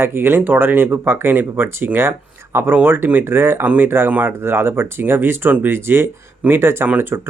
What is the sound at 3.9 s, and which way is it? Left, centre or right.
Speech, right.